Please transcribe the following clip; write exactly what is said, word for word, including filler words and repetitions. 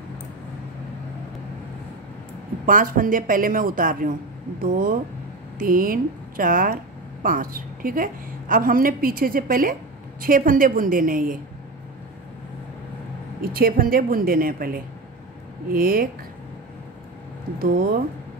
पांच फंदे पहले मैं उतार रही हूँ, दो तीन चार पाँच, ठीक है। अब हमने पीछे से पहले छः फंदे बुन देने हैं, ये ये छः फंदे बुन देने हैं पहले, एक दो।